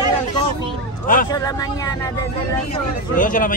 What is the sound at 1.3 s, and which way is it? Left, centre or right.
Speech, centre.